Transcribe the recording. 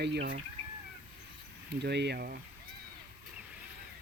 ગયો, જોઈએ હવે.